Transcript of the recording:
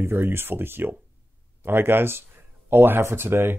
Be very useful to heal. All right, guys, all I have for today.